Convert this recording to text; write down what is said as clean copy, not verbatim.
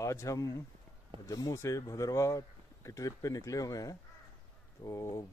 आज हम जम्मू से भदरवाह की ट्रिप पे निकले हुए हैं। तो।